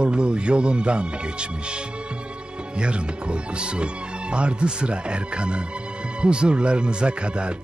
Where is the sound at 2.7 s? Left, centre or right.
Right.